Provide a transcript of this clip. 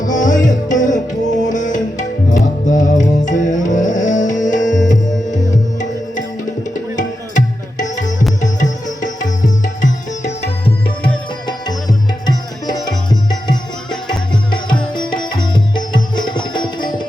ஆகாயத்தை போல ஆத்தாவும் சேல.